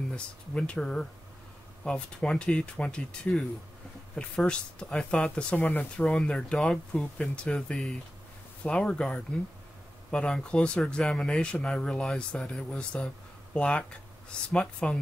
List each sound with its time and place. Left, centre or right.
0.1 s speech: centre